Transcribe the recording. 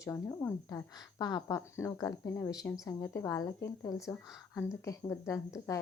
ఉంటారు. పాపం నువ్వు కలిపిన విషయం సంగతి వాళ్ళకేం తెలుసు? అందుకే.